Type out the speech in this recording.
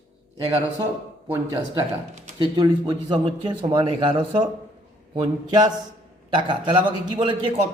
1150 টাকা। 46 25 হচ্ছে সমান 1150 টাকা। তাহলে আমাকে কি বলেছে? কত?